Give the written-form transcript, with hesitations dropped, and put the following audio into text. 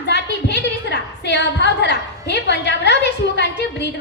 जाती भेद विसरा, सेवाभाव धरा, हे पंजाबराव देशमुखांचे ब्रीद.